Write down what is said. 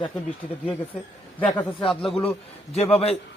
দেখেন বৃষ্টিতে ধুয়ে গেছে, দেখা যাচ্ছে আদলাগুলো যেভাবে।